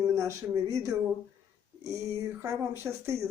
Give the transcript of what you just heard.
Нашими відео. І хай вам щастить.